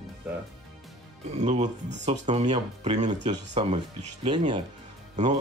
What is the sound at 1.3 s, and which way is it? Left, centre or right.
Speech, right.